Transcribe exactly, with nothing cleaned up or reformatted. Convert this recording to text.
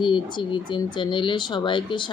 দিয়েছি কিচেন চ্যানেলে সবাইকে।